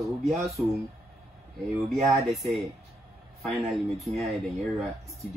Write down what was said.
Obiara so mu, ɛyɛ obiara de sɛ finally metumi ayɛ dɛn ɛwura studio.